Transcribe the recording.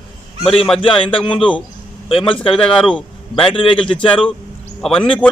మరి ఈ మధ్య ఇంతకుముందు ఎమ్మెల్సీ కవిత గారు బ్యాటరీ వెహికల్స్ ఇచ్చారు. అవన్నీ కూడా.